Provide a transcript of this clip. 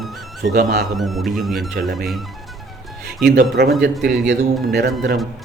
சுகமாகவும் முடியும் என் செல்லமே. இந்த பிரபஞ்சத்தில் எதுவும் நிரந்தரம்.